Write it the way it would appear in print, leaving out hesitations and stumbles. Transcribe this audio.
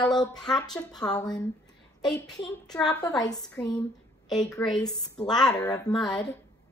Yellow patch of pollen, a pink drop of ice cream, a gray splatter of mud.